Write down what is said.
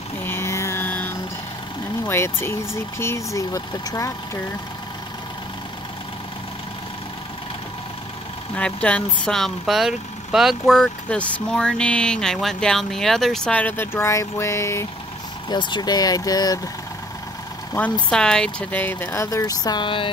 And anyway, it's easy peasy with the tractor. And I've done some bugwork this morning. I went down the other side of the driveway. Yesterday I did one side, today the other side.